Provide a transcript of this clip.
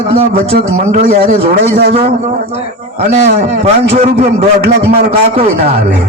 બચત મંડળી હારે જોડાઈ જાજો અને 500 રૂપિયા 1.5 લાખ મારો કાકોય ના હાલે.